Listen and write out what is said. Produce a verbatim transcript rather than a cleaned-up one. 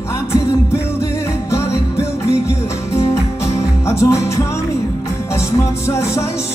I didn't build it, but it built me good. I don't come here as much as I.